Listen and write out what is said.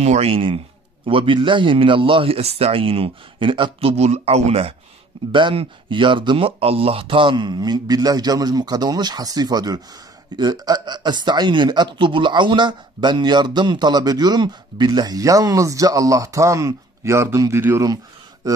Mu'inin. Ve billahi minallahi esta'inu. Yani etlubul avne. Ben yardımı Allah'tan, billahi car mukaddem olmuş hasri ifade ediyor. Esta'inu yani etlubul avne, ben yardım talep ediyorum. Billah, yalnızca Allah'tan yardım diliyorum.